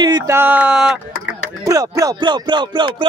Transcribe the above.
Pro, pro, pro, pro, pro, pro.